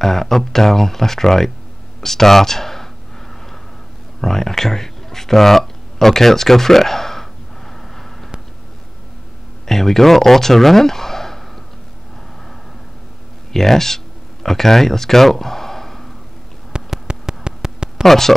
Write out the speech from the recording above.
Up, down, left, right, start. Right, okay, start. Okay, let's go for it. Here we go, auto running. Yes. Okay, let's go. Oh, it's sort